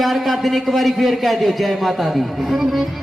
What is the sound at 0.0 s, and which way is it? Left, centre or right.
Speech, centre.